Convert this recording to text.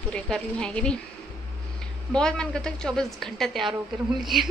पूरे कर ली हैं कि नहीं। बहुत मन करता है कि 24 घंटा तैयार होकर रहूँ, लेकिन।